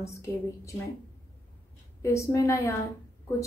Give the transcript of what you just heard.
उसके बीच में। इसमें ना यार कुछ।